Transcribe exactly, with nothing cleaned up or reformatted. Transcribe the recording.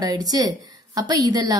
ஆயிடுச்சு. அப்ப இதெல்லாம்.